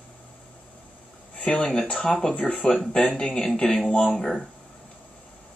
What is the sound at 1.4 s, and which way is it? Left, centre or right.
Speech, left.